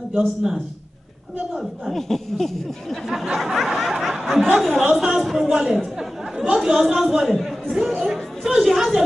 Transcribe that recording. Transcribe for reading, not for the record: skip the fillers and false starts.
Just snatch. How many of you are You go to your husband's wallet. You go to your husband's wallet. You say, eh, so she has a